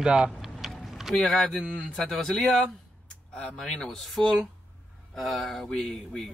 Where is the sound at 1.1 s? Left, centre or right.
Centre.